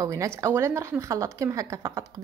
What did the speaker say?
المكونات. اولا راح نخلط كما هكا فقط.